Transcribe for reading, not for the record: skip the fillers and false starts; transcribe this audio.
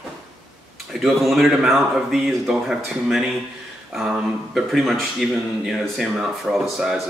I do have a limited amount of these. I don't have too many, but pretty much even, you know, the same amount for all the sizes.